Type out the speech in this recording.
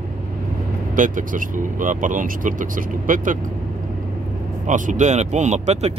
Петък срещу, пардон, четвъртък срещу петък. Аз отдеве не помня, на петък.